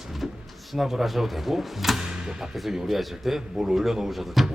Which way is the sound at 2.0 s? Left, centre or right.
Centre.